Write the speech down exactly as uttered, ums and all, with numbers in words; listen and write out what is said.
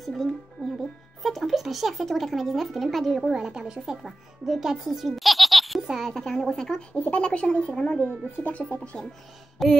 Sublime, regardez. sept, en plus, pas cher, sept euros quatre-vingt-dix-neuf, ça fait même pas deux euros la paire de chaussettes, quoi. deux, quatre, six, huit, dix, ça, ça fait un euro cinquante. Et c'est pas de la cochonnerie, c'est vraiment des, des super chaussettes H et M. Et